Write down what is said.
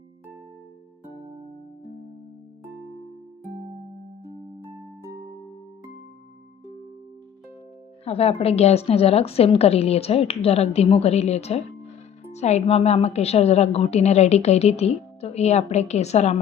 હવે આપણે ગેસને જરાક સિમ કરી લઈએ છીએ, એટલે જરાક ધીમું કરી લઈએ છીએ. સાઈડમાં મેં આમાં કેસર જરાક ઘૂંટીને રેડી કરી હતી, તો એ આપણે કેસર આમાં.